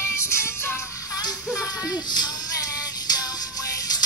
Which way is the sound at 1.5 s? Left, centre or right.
Right.